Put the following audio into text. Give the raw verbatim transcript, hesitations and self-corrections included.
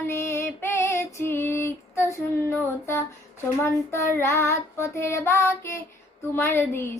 পেয়েছি রিক্ত শূন্যতা, সমান্তর রাত পথের বাঁকে তোমার।